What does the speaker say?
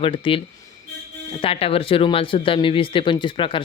आवडतील. ताटावरचे रुमालसुद्धा मी 20 ते 25 प्रकार.